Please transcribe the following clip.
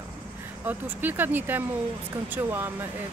Otóż kilka dni temu skończyłam